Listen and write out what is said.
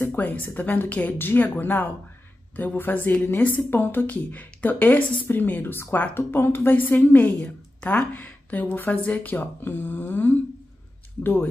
Sequência, tá vendo que é diagonal? Então, eu vou fazer ele nesse ponto aqui. Então, esses primeiros 4 pontos vai ser em meia, tá? Então, eu vou fazer aqui, ó, 1, 2.